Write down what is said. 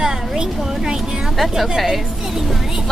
Wrinkled right now. That's okay. I've been sitting on it.